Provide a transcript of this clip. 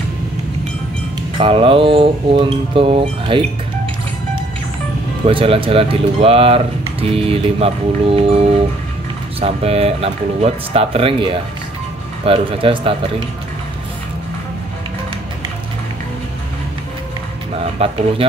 Kalau untuk hike, buat jalan-jalan di luar di 50 sampai 60 watt stuttering ya, baru saja stuttering. Nah, 40 nya